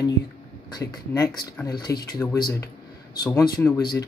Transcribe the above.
You click next and it'll take you to the wizard. So once you're in the wizard,